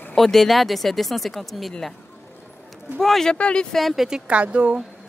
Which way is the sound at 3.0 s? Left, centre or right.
Centre.